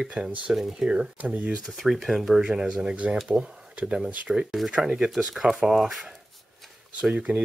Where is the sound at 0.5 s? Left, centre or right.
Centre.